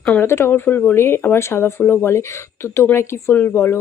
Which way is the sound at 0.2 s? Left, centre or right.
Left.